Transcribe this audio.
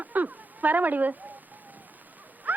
வர வடிவு.